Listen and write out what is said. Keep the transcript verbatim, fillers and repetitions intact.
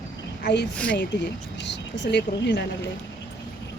आईच नाही तिची. कसं लेकरू हिंडायला लागले.